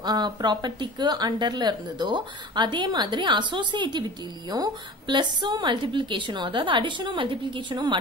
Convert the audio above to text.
ப்ராப்பர்ட்டிக்கு அண்டர்ல இருந்ததோ அதே மாதிரி அசோசியேட்டிவிட்டிலையும் பிளஸும் மல்டிபிளிகேஷனும், அதாவது அடிஷனும் மல்டிபிளிகேஷனும்.